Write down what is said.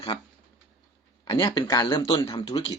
ครับ อันนี้เป็นการเริ่มต้นทำธุรกิจ